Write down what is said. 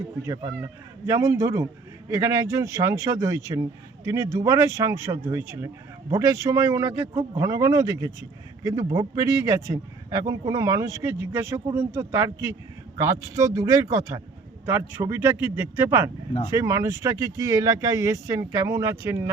খুঁজে পান না। যেমন ধরুন, এখানে একজন সাংসদ হয়েছেন, তিনি দুবারের সাংসদ হয়েছিলেন। ভোটের সময় ওনাকে খুব ঘন ঘন দেখেছি, কিন্তু ভোট পেরিয়ে গেছেন। এখন কোনো মানুষকে জিজ্ঞাসা করুন তো, তার কি কাজ তো দূরের কথা, তার ছবিটা কি দেখতে পান? না। সেই মানুষটাকে কি এলাকায় এসছেন, কেমন আছেন?